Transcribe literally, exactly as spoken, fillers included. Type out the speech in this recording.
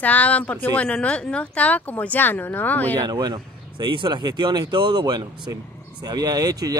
Sí. Porque bueno, no, no estaba como llano, ¿no? Como llano, bueno, se hizo las gestiones y todo, bueno, se, se había hecho ya.